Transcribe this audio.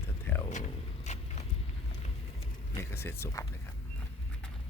แถว เนี่ยเกษตรสุขนะครับ